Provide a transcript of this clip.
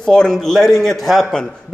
For letting it happen.